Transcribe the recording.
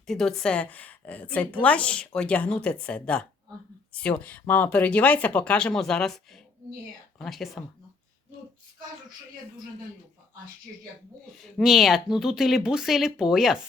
Під оце, цей плащ одягнути це, да. Ага. Все, мама переодівається, покажемо зараз. Ні. Вона ще сама. Ну, скажуть, що я дуже нальопа. А ще ж як буси. Ні, ну тут или буси, или пояс.